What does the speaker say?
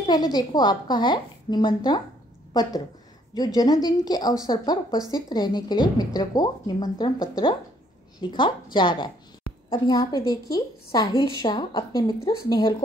पहले देखो आपका है निमंत्रण पत्र, जो जन्मदिन के अवसर पर उपस्थित रहने के लिए मित्र को निमंत्रण पत्र लिखा जा रहा है। अब यहाँ पे देखिए, साहिल शाह अपने मित्र स्नेहल को।